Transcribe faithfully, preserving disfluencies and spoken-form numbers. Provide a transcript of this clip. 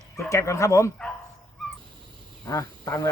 จุดแก๊สก่อนครับผม อ่ะตั้งเลย